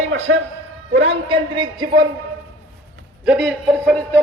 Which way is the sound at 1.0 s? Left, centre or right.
Right.